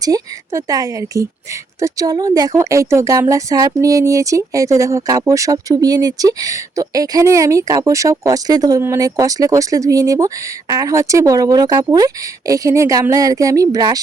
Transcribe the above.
তো তাই আর কি। তো চলো দেখো, এই তো গামলা সার্ফ নিয়ে নিয়েছি। এই তো দেখো কাপড় সব চুবিয়ে নিচ্ছি। তো এখানে আমি কাপড় সব কষলে মানে কষলে কষলে ধুয়ে নেব। আর হচ্ছে বড় বড় কাপড়ে এখানে গামলায় আর কি আমি ব্রাশ।